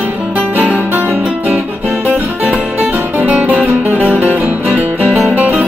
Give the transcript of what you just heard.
(no speech)